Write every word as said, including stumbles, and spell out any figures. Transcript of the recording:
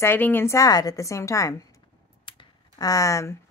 Exciting and sad at the same time. Um,